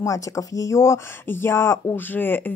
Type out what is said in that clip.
Матиков. Ее я уже